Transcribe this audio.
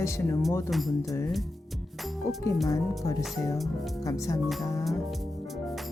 하시는 모든 분들 꽃길만 걸으세요. 감사합니다.